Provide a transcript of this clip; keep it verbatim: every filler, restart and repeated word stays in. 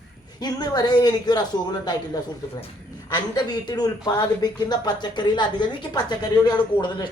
ഇന്ന് വരെ എനിക്കൊരു അസുഖങ്ങൾ ഉണ്ടായിട്ടില്ല സുഹൃത്തുക്കളെ. എന്റെ വീട്ടിൽ ഉൽപ്പാദിപ്പിക്കുന്ന പച്ചക്കറിയിൽ അധികം എനിക്ക് പച്ചക്കറിയോടെയാണ് കൂടുതൽ.